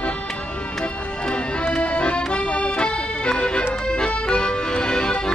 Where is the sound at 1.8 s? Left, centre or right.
Left.